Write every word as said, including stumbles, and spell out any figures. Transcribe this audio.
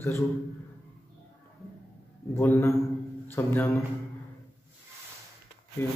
ज़रूर बोलना, समझाना।